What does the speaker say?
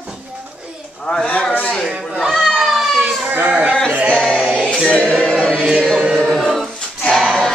All right, have a seat. We're going. Happy birthday to you.